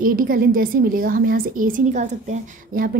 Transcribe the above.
AD का length जैसे मिलेगा हम यहाँ से AC निकाल सकते हैं। यहाँ पे।